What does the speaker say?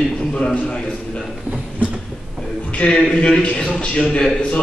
분분한 상황이었습니다. 국회 의결이 계속 지연돼서.